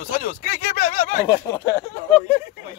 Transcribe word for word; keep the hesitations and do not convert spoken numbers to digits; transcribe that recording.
Sajo's.